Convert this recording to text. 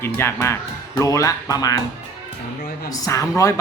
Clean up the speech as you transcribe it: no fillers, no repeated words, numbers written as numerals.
กินยากมาก โลละประมาณ 300ครับ 300